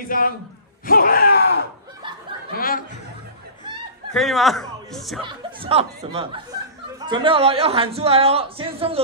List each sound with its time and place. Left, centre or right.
0.1 s a man's voice: left
2.5 s a sound: left
4.1 s speech: centre
5.2 s speech: right